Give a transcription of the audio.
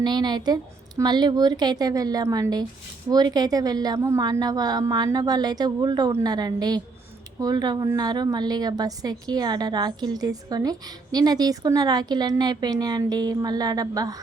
నేనైతే మళ్ళీ ఊరికైతే వెళ్ళామండి. ఊరికైతే వెళ్ళాము. మా అన్న వాళ్ళు అయితే ఊళ్ళో ఉన్నారండి. ఊళ్ళో ఉన్నారు. మళ్ళీ ఇక బస్సు ఎక్కి ఆడ రాఖీలు తీసుకొని, నిన్న తీసుకున్న రాఖీలు అన్నీ అయిపోయినాయండి. మళ్ళీ ఆడ.